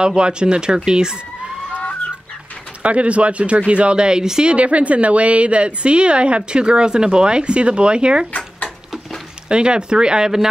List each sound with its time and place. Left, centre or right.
0.0 s speech: centre
2.8 s speech: right
9.5 s speech: centre